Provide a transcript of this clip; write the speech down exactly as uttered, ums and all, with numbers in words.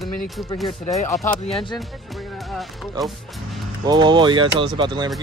The Mini Cooper here today. I'll pop the engine. We're gonna, uh, oh. Oh. Whoa, whoa, whoa, you gotta tell us about the Lamborghini.